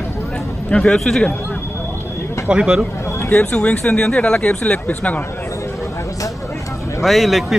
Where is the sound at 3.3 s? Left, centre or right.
Centre.